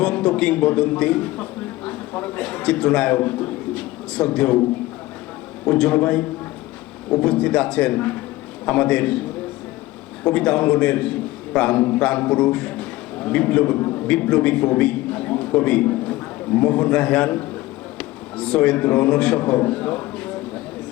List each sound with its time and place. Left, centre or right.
0.0 s a man's voice: centre
5.6 s a man's voice: left
7.9 s a man's voice: left
10.2 s a man's voice: left
11.8 s speech: left
12.3 s a man's voice: left
13.7 s a man's voice: left
14.1 s a man's voice: left
17.9 s a sound: centre
18.9 s a man's voice: left
19.5 s a sound: left